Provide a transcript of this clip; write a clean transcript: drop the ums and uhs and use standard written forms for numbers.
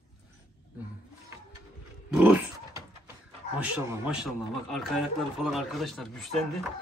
Buz. Maşallah maşallah. Bak arka ayakları falan arkadaşlar güçlendi.